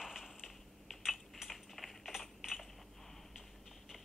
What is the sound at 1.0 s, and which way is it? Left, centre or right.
Typing, centre.